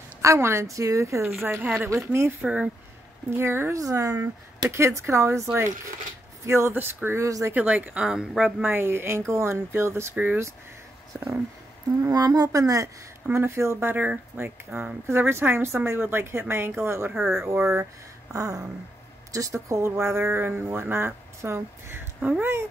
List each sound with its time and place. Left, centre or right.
0.2 s speech: right
1.2 s speech: right
2.4 s speech: right
3.3 s speech: right
3.7 s speech: right
7.2 s speech: right
7.5 s speech: right
8.6 s speech: right
10.1 s speech: right
11.1 s speech: right
12.0 s speech: right
13.4 s speech: right